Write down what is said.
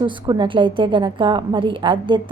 చూసుకున్నట్లయితే గనక మరి.